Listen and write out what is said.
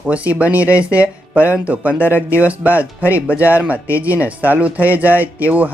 ઓછી બની રહેશે, પરંતુ 15 દિવસ બાદ ફરી બજારમાં તેજીને ચાલુ થઈ જાય તેવું.